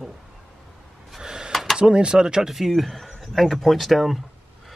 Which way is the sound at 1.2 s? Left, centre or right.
Centre.